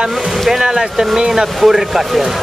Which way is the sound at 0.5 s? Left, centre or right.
Right.